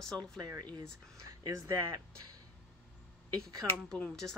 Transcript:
Solarflare is that it could come boom just